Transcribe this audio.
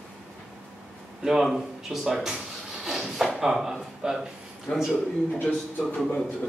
No, I'm just like, but. And so you just talk about.